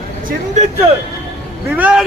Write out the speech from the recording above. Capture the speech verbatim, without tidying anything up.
ചിന്തിച്ച് വിവേക.